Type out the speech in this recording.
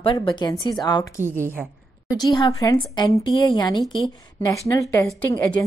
पर vacancies out की गई है। तो जी हाँ फ्रेंड्स, NTA यानी कि नेशनल टेस्टिंग।